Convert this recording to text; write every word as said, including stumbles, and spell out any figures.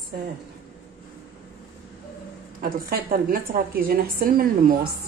ساهل. هاد الخيط البنات راه كيجينا أحسن من الموس.